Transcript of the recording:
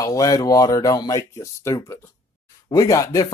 Lead water don't make you stupid. We got different.